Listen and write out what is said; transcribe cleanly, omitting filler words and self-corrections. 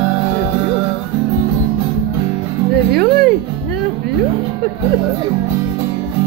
Você viu, Luiz? Você viu?